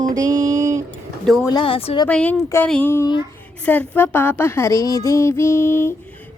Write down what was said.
డోలాసురభయంకరీ సర్వపాపహరే దేవి.